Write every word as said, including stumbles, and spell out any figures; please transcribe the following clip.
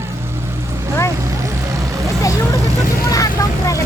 होय. नुसतं एवढंसं चुकीमुळे आज भांडण राहिलं.